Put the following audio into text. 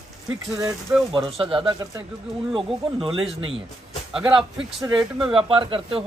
Fix rate पे वो भरोसा ज़्यादा करते हैं, क्योंकि उन लोगों को नॉलेज नहीं है। अगर आप फिक्स रेट में व्यापार करते हो।